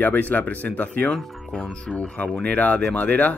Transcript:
Ya veis la presentación con su jabonera de madera.